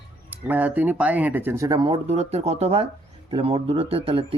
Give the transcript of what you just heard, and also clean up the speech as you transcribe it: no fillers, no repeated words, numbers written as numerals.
তিনি পায়ে হেঁটেছেন, সেটা মোট দূরত্বের কত ভাগ? তাহলে মোট দূরত্বের তাহলে।